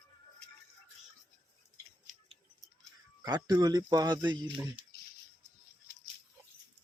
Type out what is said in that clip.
காட்டு வழி பாதையிலே.